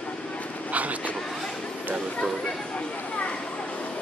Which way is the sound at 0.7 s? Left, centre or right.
Right.